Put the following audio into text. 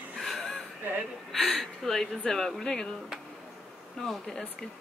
Hvad er det? Det ved jeg ikke, det ser bare ulækkert ud. Nå, det er aske.